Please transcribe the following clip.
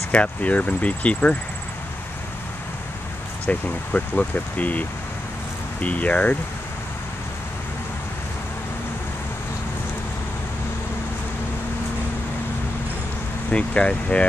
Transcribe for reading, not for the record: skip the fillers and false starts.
Scott the Urban Beekeeper, taking a quick look at the bee yard. I think I